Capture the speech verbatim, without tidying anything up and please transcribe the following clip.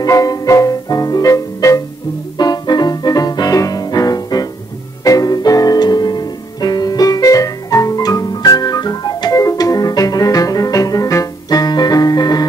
(no speech)